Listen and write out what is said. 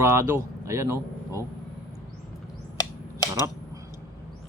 Dorado. Ayan oh. Oh. Sarap.